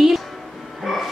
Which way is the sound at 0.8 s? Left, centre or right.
Centre.